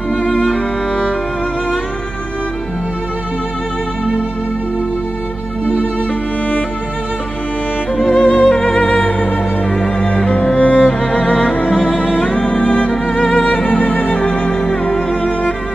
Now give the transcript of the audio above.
(no speech)